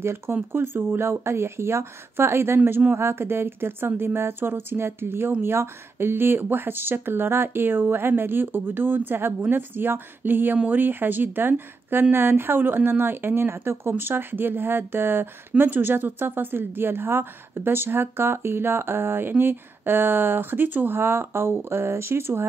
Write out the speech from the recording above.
ديالكم بكل سهولة واريحيه. فايضا مجموعة كذلك ديال التنظيمات والروتينات اليومية اللي بواحد الشكل رائع وعملي وبدون تعب ونفسية اللي هي مريحه جدا. كنحاولوا اننا يعني نعطيكم شرح ديال هاد المنتوجات والتفاصيل ديالها باش هكا إلى يعني خديتوها او شريتوها.